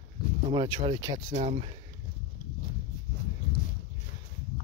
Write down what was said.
I'm going to try to catch them.